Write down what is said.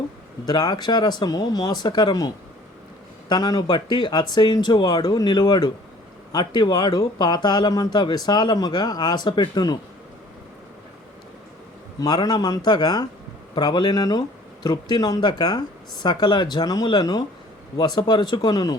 ద్రాక్షారసము మోసకరము. తనను బట్టి అతిశయించువాడు నిలువడు. అట్టివాడు పాతాళమంత విశాలముగా ఆశపెట్టును. మరణమంతగా ప్రబలినను తృప్తి నొందక సకల జనములను వశపరుచుకొనును.